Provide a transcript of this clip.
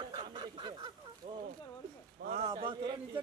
सामने देखिए। ओ हाँ, बस थोड़ा नीचे।